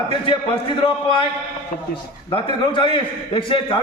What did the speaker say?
335 रुपये. 35. 10 3 40, 140.